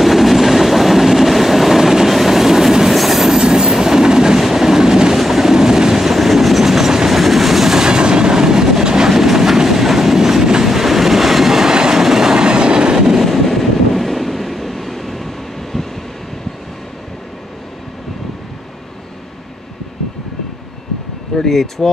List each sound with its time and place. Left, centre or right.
0.0 s train: centre
7.9 s train: right
12.4 s train: right
13.2 s train: centre
21.4 s speech: centre